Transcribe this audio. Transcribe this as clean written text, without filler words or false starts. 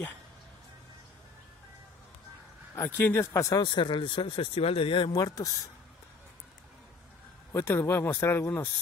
Aquí en días pasados se realizó el Festival de Día de Muertos. Ahorita les voy a mostrar algunos.